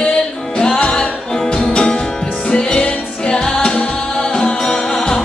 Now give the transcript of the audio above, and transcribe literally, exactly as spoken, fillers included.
Lugar con tu presencia.